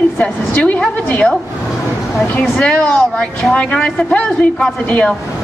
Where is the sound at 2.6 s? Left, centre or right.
Centre.